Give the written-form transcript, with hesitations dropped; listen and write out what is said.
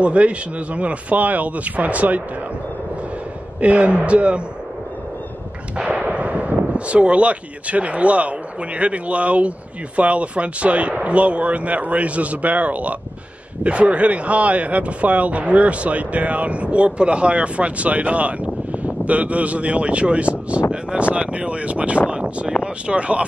Elevation is I'm going to file this front sight down. And so we're lucky it's hitting low. When you're hitting low, you file the front sight lower and that raises the barrel up. If we were hitting high, I'd have to file the rear sight down or put a higher front sight on. Those are the only choices, and that's not nearly as much fun. So you want to start off